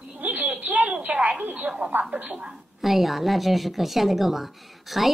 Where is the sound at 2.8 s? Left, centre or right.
Centre.